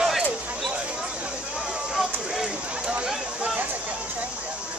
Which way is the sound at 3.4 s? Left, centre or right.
Right.